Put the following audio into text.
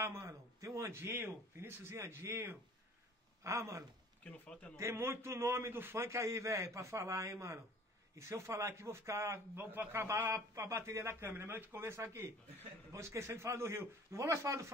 Mano. Tem o Andinho, Vinícius e Andinho. Ah, mano. Que não falta é nome. Tem muito nome do funk aí, velho, pra falar, hein, mano. E se eu falar aqui, vou acabar a bateria da câmera. Mas a gente conversar aqui. Vou esquecer de falar do Rio. Não vou mais falar do